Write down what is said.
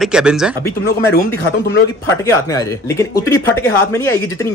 Cabins हैं। अभी तुम लोगों को मैं रूम दिखाता हूँ, तुम लोगों की फट के हाथ में आ जाए, लेकिन उतनी फट के हाथ में नहीं आएगी जितनी।